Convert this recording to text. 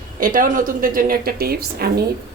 এটাও নতুনদের জন্য একটা টিপস। আমি